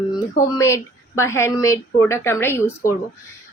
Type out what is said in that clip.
Homemade বা handmade product আমরা use করব।